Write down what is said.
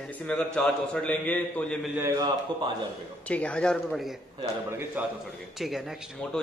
इसी में अगर 464 लेंगे तो ये मिल जाएगा आपको 5000 रुपये का। ठीक है, 1000 रुपये बढ़ गए। 1000 रुपये बढ़ गए 464 के। ठीक है, नेक्स्ट। मोटो।